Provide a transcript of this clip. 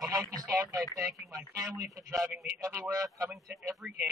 I'd like to start by thanking my family for driving me everywhere, coming to every game.